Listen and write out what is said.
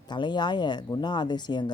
தலையாய குணாதிசயங்கள்.